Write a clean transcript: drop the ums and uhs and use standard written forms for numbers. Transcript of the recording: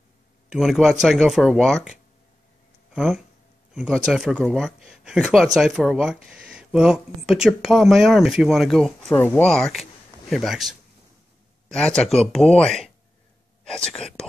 Do you want to go outside and go for a walk? Huh? Want to go outside for a walk? Go outside for a walk? Well, put your paw on my arm if you want to go for a walk. Here, Bax. That's a good boy. That's a good boy.